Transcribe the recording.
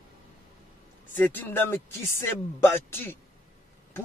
C'est une dame qui s'est battue.